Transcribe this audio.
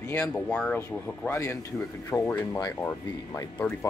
The end, the wires will hook right into a controller in my RV, my 35